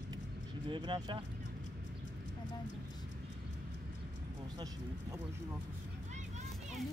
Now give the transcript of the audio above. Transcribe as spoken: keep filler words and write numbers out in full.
چی دوی بنفشه؟ الان. گرسنه شدی؟ بابا شو.